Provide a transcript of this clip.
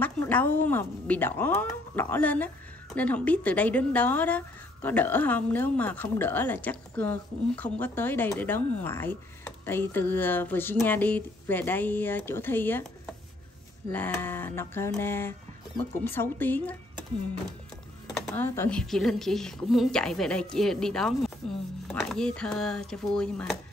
Mắt nó đau mà bị đỏ đỏ lên á, nên không biết từ đây đến đó đó có đỡ không. Nếu mà không đỡ là chắc cũng không có tới đây để đón ngoại. Tại từ Virginia đi về đây chỗ thi á là North Carolina mất cũng 6 tiếng á. Ừ. Đó, tội nghiệp chị Linh, chị cũng muốn chạy về đây đi đón ngoại với Thơ cho vui, nhưng mà.